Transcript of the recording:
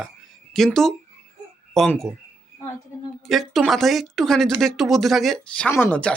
কিন্তু অঙ্ক একটু মাথায় একটুখানি যদি একটু বুদ্ধি থাকে, সামান্য জাস্ট।